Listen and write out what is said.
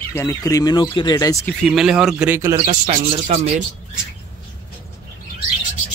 यानी क्रीमिनो की red eyes की फीमेल है और ग्रे कलर का स्पैंगलर का मेल।